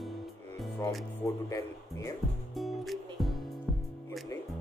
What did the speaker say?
from 4 to 10 p.m. Evening.